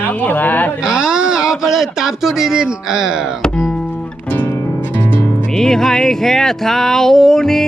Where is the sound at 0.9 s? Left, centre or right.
Right.